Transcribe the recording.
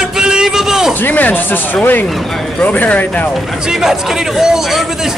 Unbelievable! G-Man's destroying Brobear right now. G-Man's getting all over this.